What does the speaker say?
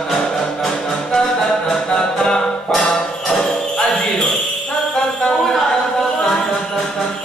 Al giro.